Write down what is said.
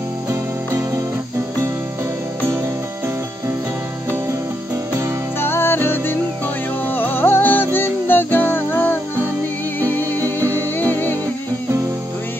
चार दिनको यो जिन्दगानी। दुई।